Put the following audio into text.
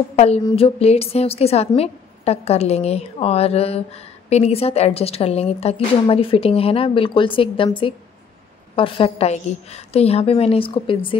जो प्लेट्स हैं उसके साथ में टक कर लेंगे और पिन के साथ एडजस्ट कर लेंगे ताकि जो हमारी फिटिंग है ना बिल्कुल से एकदम से परफेक्ट आएगी। तो यहाँ पे मैंने इसको पिन से